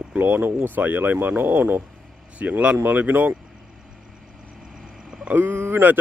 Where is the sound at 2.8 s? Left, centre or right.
Right.